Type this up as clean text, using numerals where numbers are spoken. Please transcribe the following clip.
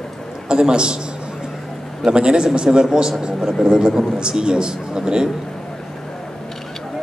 Además, la mañana es demasiado hermosa como para perderla con rencillas, ¿no cree?